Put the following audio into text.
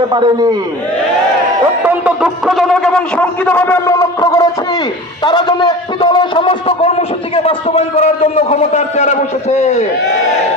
পারেনি। অত্যন্ত দুঃখজনক এবং শঙ্কিতভাবে আমরা লক্ষ্য করেছি, তারা যেন একটি দলের সমস্ত কর্মসূচিকে বাস্তবায়ন করার জন্য ক্ষমতার চেয়ারে বসেছে।